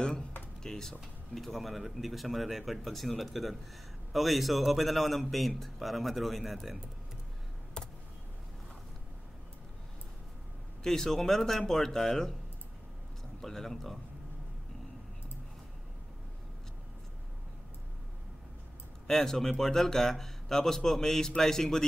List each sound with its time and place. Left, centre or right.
0.6 s speech: centre
7.8 s a sound: centre
10.8 s speech: centre
13.4 s speech: centre
19.0 s speech: centre